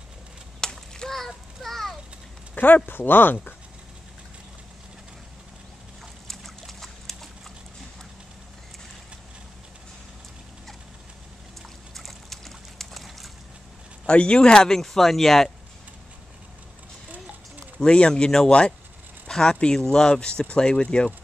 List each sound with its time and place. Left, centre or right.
0.6 s a sound: centre
2.5 s speech: left
6.2 s boat: centre
11.9 s a sound: centre
14.0 s speech: left
17.7 s speech: centre